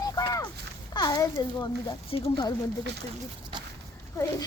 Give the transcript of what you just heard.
거야. 아, 죄송합니다. 지금 바로 만들겠습니다.